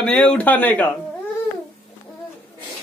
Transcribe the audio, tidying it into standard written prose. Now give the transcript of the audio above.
नहीं उठाने का।